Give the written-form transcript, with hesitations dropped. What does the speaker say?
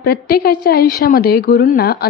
प्रत्येकाच्या आयुष्यामध्ये गुरूंना.